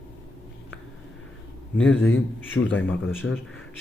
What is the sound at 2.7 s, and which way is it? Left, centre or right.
Speech, centre.